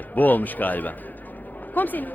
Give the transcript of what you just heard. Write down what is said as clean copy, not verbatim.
Bu olmuş galiba. Komiserim.